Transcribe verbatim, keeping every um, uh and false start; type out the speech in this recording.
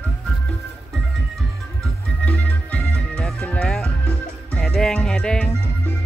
ขึ้นแล้วขึ้นแล้ว แห่แดงแห่แดง